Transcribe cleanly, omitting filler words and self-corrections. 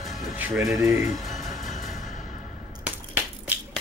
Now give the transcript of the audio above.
The Trinity.